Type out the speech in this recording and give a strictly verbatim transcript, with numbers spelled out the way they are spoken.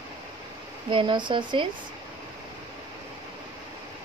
Venosus is.